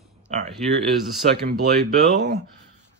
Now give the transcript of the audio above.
All right, here is the second Blade bill.